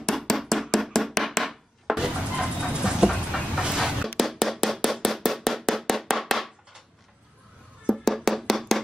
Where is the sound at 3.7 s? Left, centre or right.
Centre.